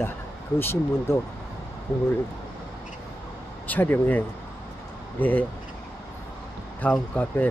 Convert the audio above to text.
그 신문도 오늘 촬영해 내 다음 카페.